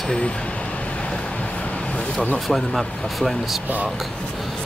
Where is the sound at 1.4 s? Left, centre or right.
Left.